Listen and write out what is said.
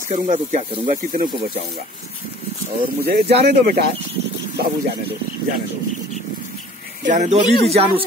करूंगा तो क्या करूंगा, कितने को बचाऊंगा। और मुझे जाने दो बेटा, बाबू जाने दो, जाने दो, जाने दो, अभी भी जान।